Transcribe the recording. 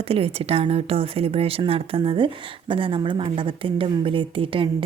വെച്ചിട്ടാണ് കേട്ടോ സെലിബ്രേഷൻ നടത്തുന്നത്. അപ്പോൾ നമ്മൾ മണ്ഡപത്തിന്റെ മുമ്പിൽ എത്തിയിട്ടുണ്ട്.